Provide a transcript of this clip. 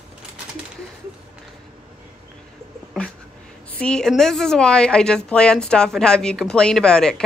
See, and this is why I just plan stuff and have you complain about it.